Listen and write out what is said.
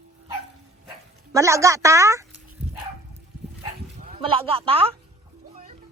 Malaga ta? Malaga ta?